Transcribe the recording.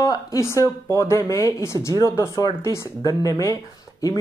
इस पौधे में, इस 0238 गन्ने में।